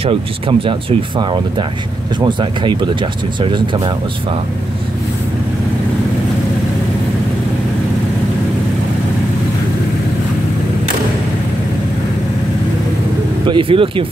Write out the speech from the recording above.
Choke just comes out too far on the dash. Just wants that cable adjusted so it doesn't come out as far. But if you're looking